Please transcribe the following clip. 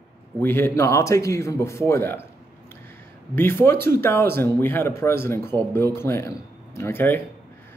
We hit, no, I'll take you even before that. Before 2000, we had a president called Bill Clinton, okay?